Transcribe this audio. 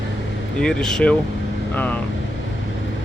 І рішив.